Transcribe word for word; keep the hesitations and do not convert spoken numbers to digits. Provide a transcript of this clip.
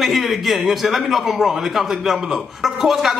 Hear it again. You know what I'm saying? Let me know if I'm wrong in the comments down below. But of course, guys,